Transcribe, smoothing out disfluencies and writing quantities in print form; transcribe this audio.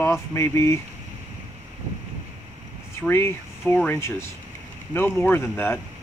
Off maybe 3-4 inches, no more than that.